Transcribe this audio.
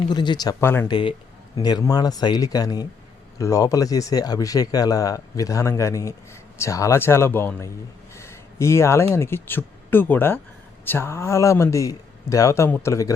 గురించి చెప్పాలంటే నిర్మాణ శైలి కానీ, లోపల చేసే అభిషేకాల విధానం కానీ చాలా చాలా బాగున్నాయి. ఈ ఆలయానికి చుట్టూ కూడా చాలామంది దేవతామూర్తుల విగ్రహాలు.